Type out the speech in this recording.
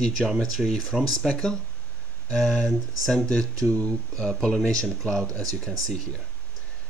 Geometry from Speckle and send it to PollinationsCloud, as you can see here.